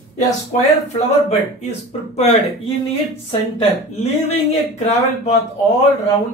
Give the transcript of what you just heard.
A square flower bed is prepared in its center, leaving a gravel path all round.